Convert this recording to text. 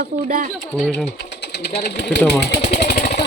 Puda. Sitama.